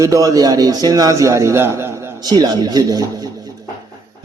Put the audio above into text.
းတောစရာတွေ စဉ်းစားစရာတွေက ရှိလာပြီဖြစ်တယ်။